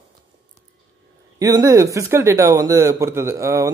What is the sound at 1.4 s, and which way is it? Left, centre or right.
Speech, centre.